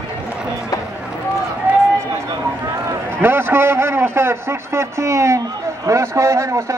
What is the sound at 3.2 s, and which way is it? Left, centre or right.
A man's voice, right.